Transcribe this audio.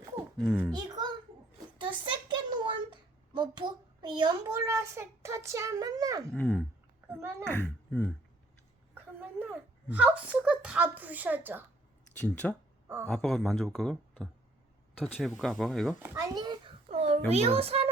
이거 the second one 뭐 연보라색 터치하면은 그러면은 하우스가 다 부셔져. 진짜? 어. 아빠가 만져볼까 그럼? 터치해볼까 아빠가 이거? 아니, 연보라. 리오.